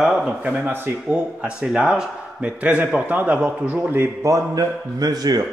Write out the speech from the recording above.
Donc quand même assez haut, assez large, mais très important d'avoir toujours les bonnes mesures.